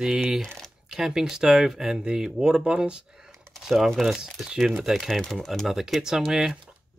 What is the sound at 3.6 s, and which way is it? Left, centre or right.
Speech, centre.